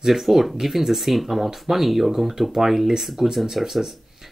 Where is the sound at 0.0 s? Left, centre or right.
Centre.